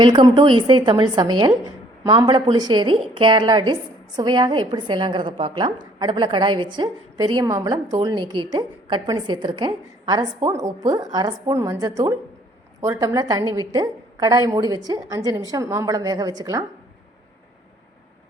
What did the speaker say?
Welcome to இசை தமிழ் சமையல். மாம்பழ புளிச்சேரி கேரளா டிஷ் சுவையாக எப்படி செய்யலாங்கிறத பார்க்கலாம். அடுப்பில் கடாய் வச்சு பெரிய மாம்பழம் தோல் நீக்கிட்டு கட் பண்ணி சேர்த்துருக்கேன். அரை ஸ்பூன் உப்பு, அரை ஸ்பூன் மஞ்சத்தூள், ஒரு டம்ளர் தண்ணி விட்டு கடாய் மூடி வச்சு 5 நிமிஷம் மாம்பழம் வேக வச்சுக்கலாம்.